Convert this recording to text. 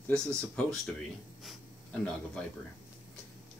This is supposed to be a Naga Viper.